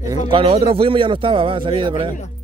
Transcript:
Cuando nosotros fuimos ya no estaba, va, sabía de por allá.